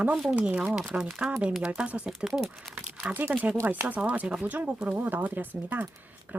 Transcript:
만원봉이에요. 그러니까 매미 15세트고 아직은 재고가 있어서 제가 무중복으로 넣어드렸습니다.